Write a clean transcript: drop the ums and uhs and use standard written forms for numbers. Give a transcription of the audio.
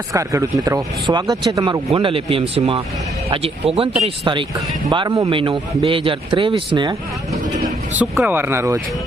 નમસ્કાર ખેડૂત મિત્રો, સ્વાગત છે તમારું ગોંડલ એપીએમસીમાં. આજે 29 તારીખ, 12મો મહિનો 2023ને શુક્રવારના રોજ.